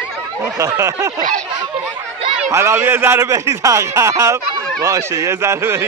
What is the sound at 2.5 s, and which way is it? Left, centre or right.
Speech, right.